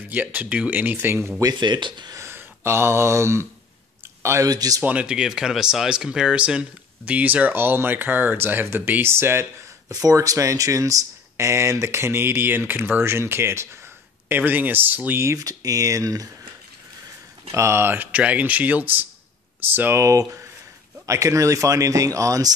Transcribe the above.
Yet to do anything with it. I was just wanted to give kind of a size comparison. These are all my cards. I have the base set, the 4 expansions, and the Canadian conversion kit. Everything is sleeved in Dragon Shields. So I couldn't really find anything on